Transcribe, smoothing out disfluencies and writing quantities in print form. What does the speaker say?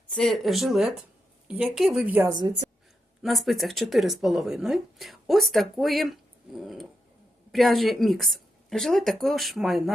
Це жилет, який вив'язується на спицях 4,5, ось такої пряжі мікс. Жилет також має